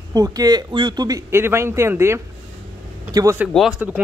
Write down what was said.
Porque o YouTube, ele vai entender que você gosta do